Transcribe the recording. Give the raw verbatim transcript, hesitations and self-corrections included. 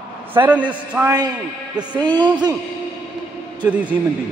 Satan is trying the same thing to these human beings.